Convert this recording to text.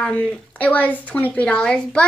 It was $23, but